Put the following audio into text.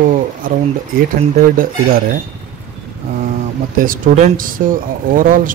Around 800 ಇದ್ದಾರೆ. ಮತ್ತು students overall.